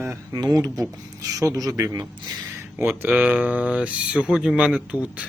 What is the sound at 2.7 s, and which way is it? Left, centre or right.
Speech, right.